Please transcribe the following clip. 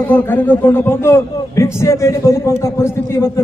ಕರೆದುಕೊಂಡು ಬಂದು ಭಿಕ್ಷೆ ಬೇಡಿ ಬದುಕುವಂತ ಪರಿಸ್ಥಿತಿ ಇವತ್ತು.